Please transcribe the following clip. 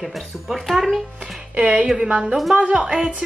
Per supportarmi. Io vi mando un bacio e ci